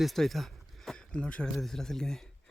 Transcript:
दिसतो इथं. Not sure दिसत असेल की नाही.